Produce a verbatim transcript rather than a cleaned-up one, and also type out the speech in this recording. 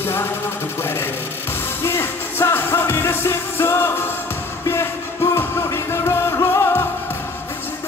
隐藏好你的心中，别不努力的软弱。